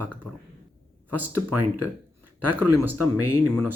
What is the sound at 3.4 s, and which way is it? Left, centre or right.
Speech, centre.